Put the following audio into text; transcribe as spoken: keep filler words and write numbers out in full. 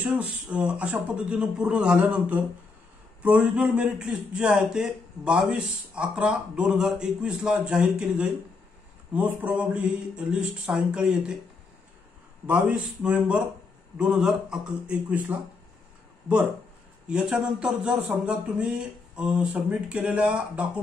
अशा पद्धतीनं पूर्ण झाल्यानंतर provisional merit list जे आहे ते बावीस अकरा दोन हजार एकवीसला जाहीर केली जाईल. मोस्ट प्रॉबेबली ही लिस्ट सायंकाळी येते, बावीस नोव्हेंबर दोन हजार एकवीसला. बरं, याच्यानंतर जर समजा तुम्ही सबमिट केलेल्या डॉक्युमेंट.